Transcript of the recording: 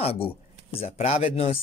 Snagu za pravednost.